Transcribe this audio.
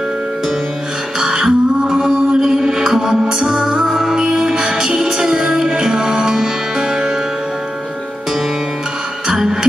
바람을 입고 땅에 기대어. 달빛.